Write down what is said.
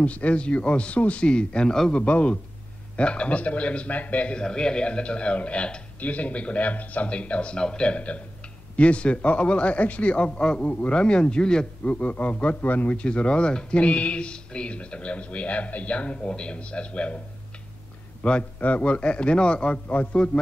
As you are saucy and overbold. Mr. Williams, Macbeth is really a little old hat. Do you think we could have something else, an alternative? Yes, sir. Well, Romeo and Juliet, I've got one which is a rather tender... Please, please, Mr. Williams, we have a young audience as well. Right. Well, then I thought